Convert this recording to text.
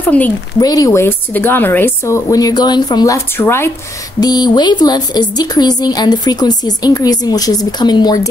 From the radio waves to the gamma rays, so when you're going from left to right, the wavelength is decreasing and the frequency is increasing, which is becoming more